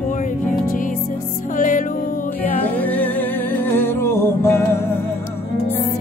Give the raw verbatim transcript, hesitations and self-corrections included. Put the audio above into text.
More of you, Jesus. Hallelujah. Quiero más.